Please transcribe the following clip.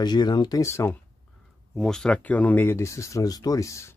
Tá gerando tensão. Vou mostrar aqui, ó, no meio desses transistores.